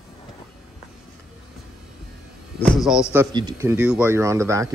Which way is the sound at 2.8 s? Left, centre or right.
Centre.